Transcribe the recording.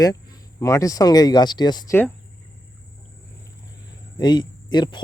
মাটির সঙ্গে এই গাছটি এসছে। এর।